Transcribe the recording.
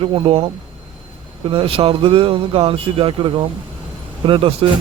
കൊണ്ടുപോകണം. പിന്നെ ഛർദിൽ ഒന്ന് കാണിച്ച് ശരിയാക്കി എടുക്കണം. പിന്നെ ടെസ്റ്റ്.